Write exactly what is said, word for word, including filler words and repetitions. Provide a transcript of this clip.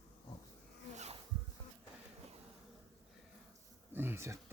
Дивіться.